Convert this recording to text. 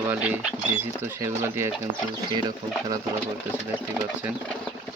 বালি দিয়েছি, তো সেগুলো দিয়ে কিন্তু সেই রকম খেলাধুলা করতেছে, দেখতে পাচ্ছেন।